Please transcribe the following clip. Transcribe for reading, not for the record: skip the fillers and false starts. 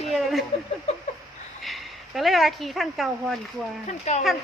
ก็เลยว่าขี่คันเก่าพอดีกว่า คันเก่า คัน